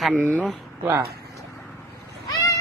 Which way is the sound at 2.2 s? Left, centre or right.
Left.